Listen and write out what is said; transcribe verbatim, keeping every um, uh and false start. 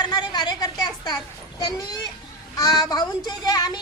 करणारे कार्यकर्ते असतात, त्यांनी अ, भाऊंचे जे आम्ही.